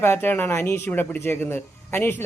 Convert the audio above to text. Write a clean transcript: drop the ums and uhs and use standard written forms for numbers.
Pattern ആണ് അനീഷ് ഇവിടെ പിടിച്ചേക്കുന്നത്. അനീഷ്.